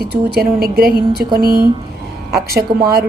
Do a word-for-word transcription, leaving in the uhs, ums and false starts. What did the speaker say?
చూచెను నిగ్రహించుకొని. అక్షకుమారుడు.